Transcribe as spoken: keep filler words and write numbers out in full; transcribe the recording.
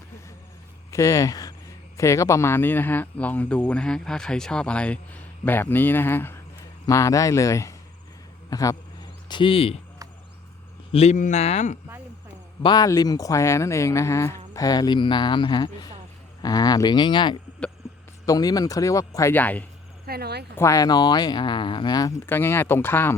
โอเค โอเคก็ประมาณนี้นะฮะ ลองดูนะฮะ ถ้าใครชอบอะไรแบบนี้นะฮะ มาได้เลยนะครับ ที่ริมน้ำ บ้านริมแคว บ้านริมแควนั่นเองนะฮะ แพริมน้ำนะฮะ รีสอร์ท อ่า หรือง่ายๆ ตรงนี้มันเขาเรียกว่าแควใหญ่ แควน้อยค่ะ แควน้อย อ่า นะ ก็ง่ายๆ ตรงข้าม